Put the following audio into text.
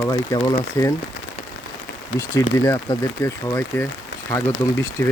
সবাই কেমন আছেন? বৃষ্টির দিনে আপনাদেরকে সবাইকে স্বাগতম। বৃষ্টি।